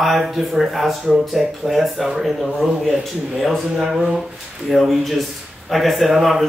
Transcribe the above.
Five different Astrotech plants that were in the room. We had two males in that room. You know, we just, like I said, I'm not really